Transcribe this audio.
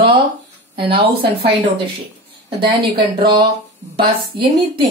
Draw an house and find out the shape. And then you can draw bus, anything.